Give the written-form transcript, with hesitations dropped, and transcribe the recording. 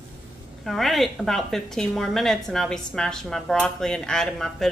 All right, about 15 more minutes and I'll be smashing my broccoli and adding my